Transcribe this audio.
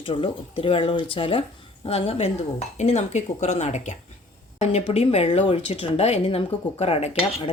ഒത്തിരി വെള്ളം ഒഴിച്ചാൽ അതങ്ങ് വെന്ത് പോകും. ഇനി നമുക്ക് ഈ കുക്കറൊന്ന് അടയ്ക്കാം. മഞ്ഞപ്പൊടിയും വെള്ളവും ഒഴിച്ചിട്ടുണ്ട്. ഇനി നമുക്ക് കുക്കർ അടയ്ക്കാം.